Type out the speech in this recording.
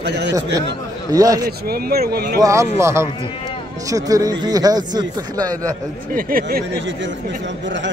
ياك وعلى الله ودي شتري فيها ست خلعنا. أنا جيت الخميس عبد الرحمن.